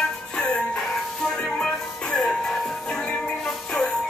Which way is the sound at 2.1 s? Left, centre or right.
Centre.